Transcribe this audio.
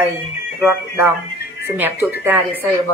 រដ្ឋឧដុង្គសម្រាប់ជោគជតារាសីរបស់។